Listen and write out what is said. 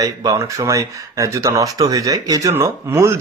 বা অনেক সময় জুতা নষ্ট হয়ে যায়। এই জন্য মূল।